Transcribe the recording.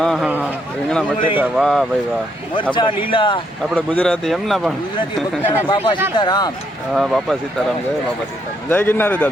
હા, રીંગણા બટેટા, વાહ ભાઈ વાહ. મરચા લીલા. આપણે ગુજરાતી એમના પણ. ગુજરાતી બગદાણા, બાપા સીતારામ. હા, બાપા સીતારામ, જય બાપા સીતારામ, જય ગિરનારી દાદા.